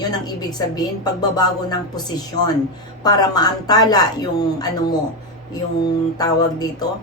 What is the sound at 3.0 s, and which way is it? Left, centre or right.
A woman's voice, centre.